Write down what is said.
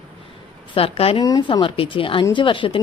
സർക്കാരിന് സമർപ്പിച്ച് 5 വർഷത്തിന്.